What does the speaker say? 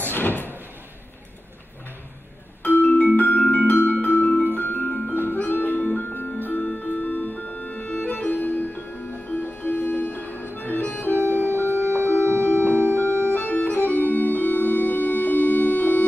(no speech)